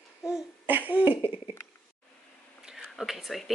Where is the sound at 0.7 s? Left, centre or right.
Right.